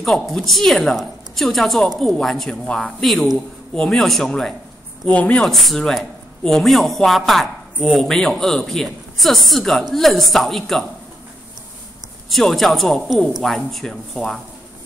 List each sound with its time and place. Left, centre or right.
0.0 s a man's voice: centre
5.0 s speech: centre
5.4 s a man's voice: centre
12.3 s a man's voice: centre